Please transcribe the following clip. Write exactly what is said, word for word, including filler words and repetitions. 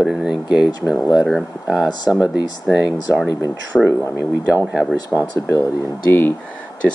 In an engagement letter. Uh, some of these things aren't even true. I mean, we don't have responsibility in D to